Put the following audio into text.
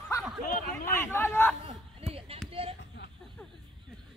នេះដាក់ទៀត។